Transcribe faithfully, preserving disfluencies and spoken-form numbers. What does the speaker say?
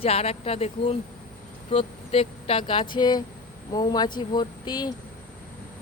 আর একটা দেখুন, প্রত্যেকটা গাছে মৌমাছি ভর্তি।